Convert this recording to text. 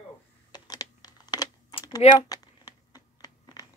Yeah.